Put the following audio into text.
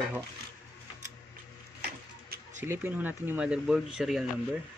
Ho. Silipin ho natin yung motherboard serial number.